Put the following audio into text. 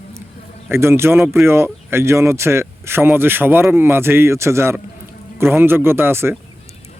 একজন জনপ্রিয়, একজন হচ্ছে সমাজে সবার মাঝেই হচ্ছে যার গ্রহণযোগ্যতা আছে।